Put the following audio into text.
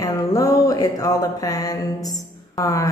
And low. It all depends on